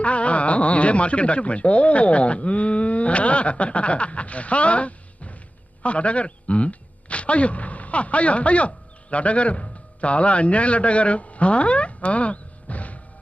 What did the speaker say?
ఇదే market document. ఓ. లడ్డా గారు. అయ్యో అయ్యో అయ్యో. లడ్డా గారు, చాలా అన్యాయం లడ్డా గారు. ఆ? ఆ.